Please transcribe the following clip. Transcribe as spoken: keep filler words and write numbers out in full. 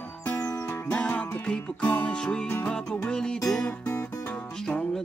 Now the people call him Sweet Papa Willie dear, stronger.